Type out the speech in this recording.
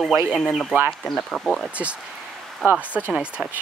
White and then the black, then the purple. It's just, oh, such a nice touch.